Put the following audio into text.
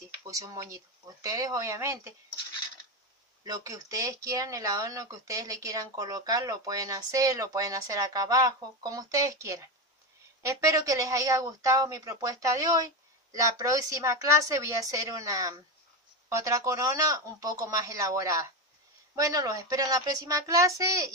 Puse un moñito. Ustedes obviamente, lo que ustedes quieran, el adorno que ustedes le quieran colocar, lo pueden hacer acá abajo, como ustedes quieran. Espero que les haya gustado mi propuesta de hoy. La próxima clase voy a hacer otra corona un poco más elaborada. Bueno, los espero en la próxima clase.